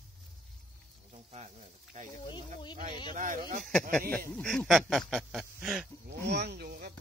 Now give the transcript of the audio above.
ต้องพลาดด้วยใกล้จะขึ้นแล้วครับใกล้จะได้แล้วครับตอนนี้ ง่วงอยู่ครับ